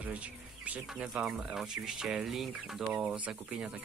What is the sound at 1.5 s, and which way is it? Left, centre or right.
Speech, centre.